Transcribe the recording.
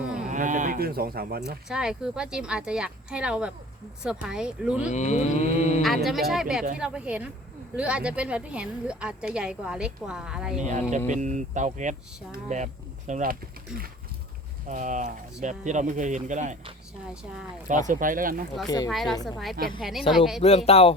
น่าจะไม่เกิน2-3 วันเนาะ ใช่คือป้าจิมอาจจะอยากให้เราแบบเซอร์ไพรส์ลุ้นลุ้นอาจจะไม่ใช่แบบที่เราไปเห็น หรืออาจจะเป็นแบบที่เห็น หรืออาจจะใหญ่กว่าเล็กกว่าอะไรอย่างเงี้ย นี่อาจจะเป็นเตาแก๊ส ใช่ แบบสำหรับแบบที่เราไม่เคยเห็นก็ได้ ใช่ใช่ รอเซอร์ไพรส์แล้วกันเนาะ เราเซอร์ไพรส์เราเซอร์ไพรส์เปลี่ยนแผนนิดหน่อย สรุปเรื่องเต้า